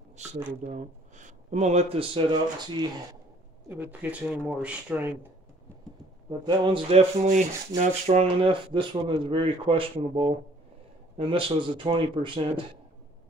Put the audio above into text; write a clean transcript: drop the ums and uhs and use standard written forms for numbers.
Settled down. I'm gonna let this set out and see if it gets any more strength. But that one's definitely not strong enough. This one is very questionable. And this was a 20%.